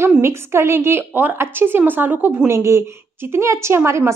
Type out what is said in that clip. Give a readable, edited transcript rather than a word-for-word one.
हम मिक्स कर लेंगे और अच्छे से मसालों को भूनेंगे। जितने अच्छे हमारे